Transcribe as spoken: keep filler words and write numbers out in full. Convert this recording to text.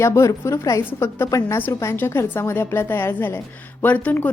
या भरपूर फ्राईज फक्त पन्नास रुपयांच्या खर्चामध्ये आपल्या तयार झाल्या. वरतून.